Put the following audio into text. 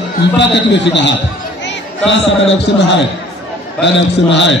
Mpaka tumefika hapa. Sasa baada ya kusema haya.